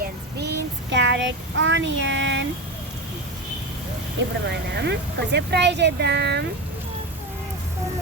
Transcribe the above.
Beans, carrot, onion. ఇప్పుడు మనం కొంచెం ఫ్రై చేద్దాం.